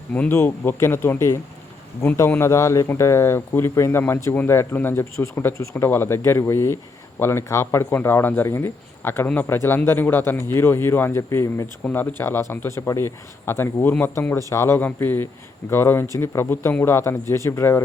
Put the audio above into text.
ముందు బొక్కెనతోటి గుంట ఉన్నదా లేకుంటే కూలిపోయిందా, మంచిగా ఉందా, ఎట్లుందని చెప్పి చూసుకుంటా చూసుకుంటా వాళ్ళ దగ్గరికి పోయి వాళ్ళని కాపాడుకొని రావడం జరిగింది. అక్కడ ఉన్న ప్రజలందరినీ కూడా అతన్ని హీరో హీరో అని చెప్పి మెచ్చుకున్నారు. చాలా సంతోషపడి అతనికి ఊరు మొత్తం కూడా శాలువా కప్పి గౌరవించింది. ప్రభుత్వం కూడా అతని జేసీబీ డ్రైవర్.